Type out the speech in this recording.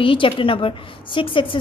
Chapter number 6.